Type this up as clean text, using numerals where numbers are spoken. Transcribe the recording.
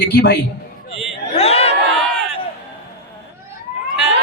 কি ভাই?